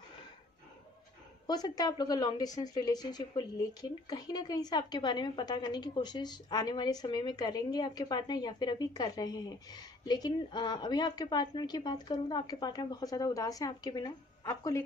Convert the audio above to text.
हो सकता है आप लोग का long distance relationship हो, लेकिन कहीं ना कहीं से आपके बारे में पता करने की कोशिश आने वाले समय में करेंगे आपके पार्टनर, या फिर अभी कर रहे हैं। लेकिन अभी आपके पार्टनर की बात करूँ तो आपके पार्टनर बहुत ज़्यादा उदास हैं आपके बिना, आपको लेकर।